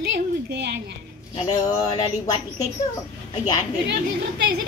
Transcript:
Leh gaya nyan. Lalu liwat ikan tu. Ayan. Udah kertas.